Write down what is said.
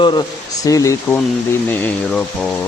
ছিলি কোন দিনের ওপর।